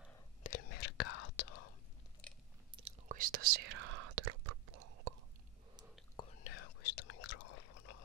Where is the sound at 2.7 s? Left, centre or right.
Right.